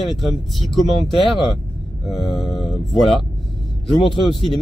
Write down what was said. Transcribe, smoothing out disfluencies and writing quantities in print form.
Mettre un petit commentaire. Voilà. Je vous montrerai aussi les